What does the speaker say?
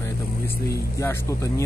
Поэтому, если я что-то не